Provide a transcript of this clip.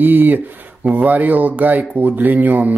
И варил гайку удлиненную.